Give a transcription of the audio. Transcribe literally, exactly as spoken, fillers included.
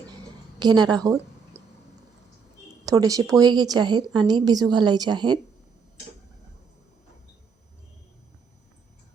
घेणार आहोत. थोडेसे पोहे घ्यायचे आहेत आणि भिजू घालायचे आहेत.